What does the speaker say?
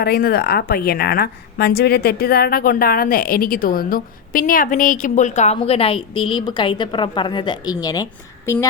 പറയുന്നത് ആ പയ്യനാണ്. മഞ്ജുവിന്റെ തെറ്റിദ്ധാരണ കൊണ്ടാണെന്ന് എനിക്ക് തോന്നുന്നു. പിന്നെ അഭിനയിക്കുമ്പോൾ കാമുകനായി ദിലീപ് കൈതപ്രം പറഞ്ഞത് ഇങ്ങനെ. പിന്നെ.